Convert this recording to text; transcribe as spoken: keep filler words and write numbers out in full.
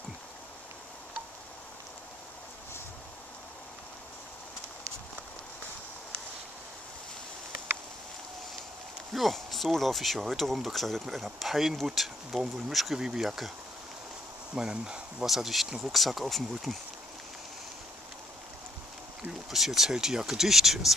Ja, so laufe ich hier heute rum, bekleidet mit einer Pinewood Baumwoll-Mischgewebejacke, meinen wasserdichten Rucksack auf dem Rücken. Jo, bis jetzt hält die Jacke dicht. Es